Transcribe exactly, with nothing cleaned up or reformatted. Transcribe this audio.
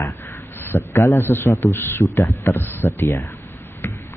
Segala sesuatu sudah tersedia.